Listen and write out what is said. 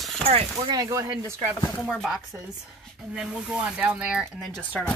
All right, we're gonna go ahead and just grab a couple more boxes, and then we'll go on down there and then just start.